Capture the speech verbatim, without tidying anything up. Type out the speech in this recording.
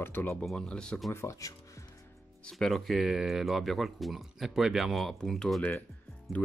Quarto Lobomon, adesso come faccio? Spero che lo abbia qualcuno. E poi abbiamo appunto le due.